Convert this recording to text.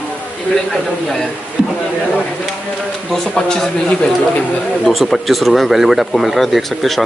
एक आइटम ये आया है 225 रुपये की वेलवेट के अंदर। 225 रुपये में वेलवेट आपको मिल रहा है, देख सकते हैं।